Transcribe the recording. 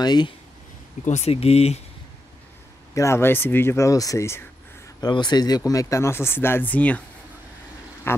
Aí e consegui gravar esse vídeo pra vocês. Pra vocês verem como é que tá a nossa cidadezinha. A